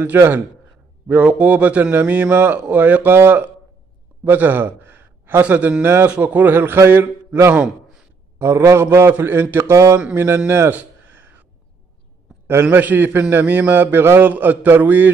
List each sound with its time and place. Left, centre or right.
0.1 s a man's voice: right
9.9 s a man's voice: right
10.2 s a man's voice: right
10.8 s a sound: right
12.6 s a man's voice: right